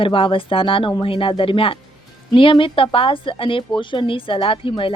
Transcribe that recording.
ગર્ભાવસ્થાના 9 મહિના દરમિયાન નિયમિત તપાસ અને પોષણની સલાહથી મહિલા.